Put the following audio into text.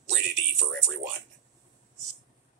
Rated E for everyone.